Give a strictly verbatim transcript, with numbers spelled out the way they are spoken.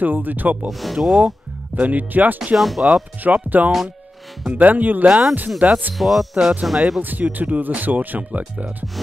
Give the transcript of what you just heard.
Till the top of the door, then you just jump up, drop down, and then you land in that spot that enables you to do the sword jump like that.